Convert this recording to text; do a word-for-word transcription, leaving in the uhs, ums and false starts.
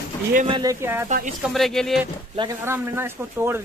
ये मैं लेके आया था इस कमरे के लिए, लेकिन आराम ने ना इसको तोड़।